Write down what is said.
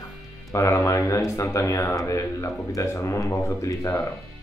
Para la marinada instantánea de la copita de salmón vamos a utilizar